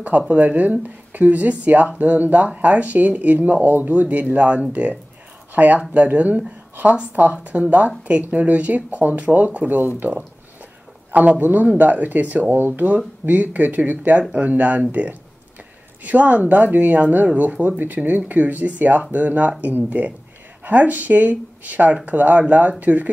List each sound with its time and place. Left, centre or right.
0.3 s speech: right